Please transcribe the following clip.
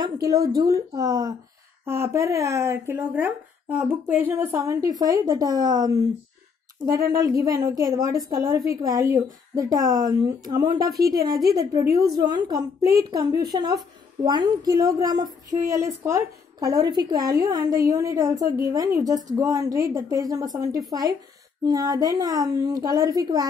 Kilojoule per kilogram. Book page number 75, that and all given. Okay, what is calorific value? That amount of heat energy that produced on complete combustion of 1 kilogram of fuel is called calorific value, and the unit also given. You just go and read that page number 75. Then calorific value.